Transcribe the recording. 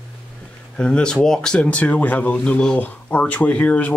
And then this walks into, we have a little archway here as